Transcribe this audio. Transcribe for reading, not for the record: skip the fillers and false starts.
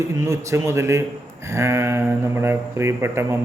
ഇന്ന് ഉച്ച മുതൽ നമ്മുടെ പ്രിയപ്പെട്ട.